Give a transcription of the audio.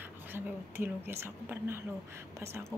Aku sampai wedi loh, guys. Aku pernah loh pas aku.